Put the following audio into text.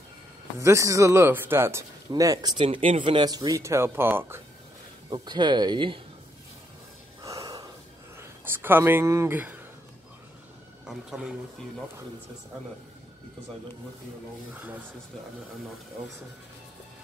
This is a lift at Next in Inverness Retail Park. Okay. It's coming. I'm coming with you, not Princess Anna, because I live with you along with my sister Anna and not Elsa.